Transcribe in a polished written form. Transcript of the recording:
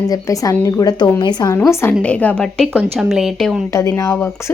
అని చెప్పేసి అన్నీ కూడా తోమేశాను. సండే కాబట్టి కొంచెం లేటే ఉంటుంది నా వర్క్స్.